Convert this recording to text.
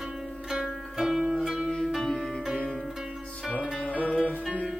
Kalbimin sahibi.